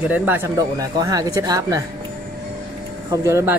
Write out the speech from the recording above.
Cho đến 300 độ này, có hai cái chiết áp này. 0 cho đến 3.